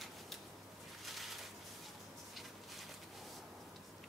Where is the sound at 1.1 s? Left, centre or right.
Centre.